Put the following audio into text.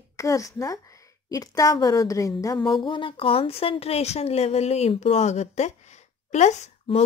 ಸ್ಟಿಕ್ಕರ್ಸ್ನ ಇಡ್ತಾ ಬರೋದ್ರಿಂದ ಮಗುವಿನ concentration level improve ಆಗುತ್ತೆ, ಪ್ಲಸ್.